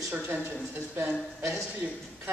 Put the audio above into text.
Search engines has been a history of